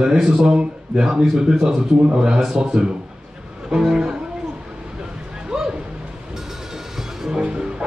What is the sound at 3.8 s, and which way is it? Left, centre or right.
Speech, centre.